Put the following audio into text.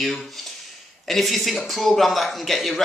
And if you think a program that can get you